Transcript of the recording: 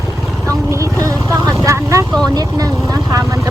ตรงนี้คือก็อาจจะน่ากลัวนิดนึงนะคะ มันจะ